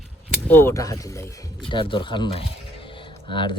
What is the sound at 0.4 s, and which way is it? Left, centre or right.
Speech, centre.